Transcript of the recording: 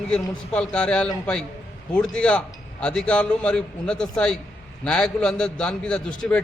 Municipal కార్యాలయంపై పూర్తిగా అధికారులు మరియు ఉన్నత స్థాయి నాయకులు అందరూ దాని మీద దృష్టి పెట్టి.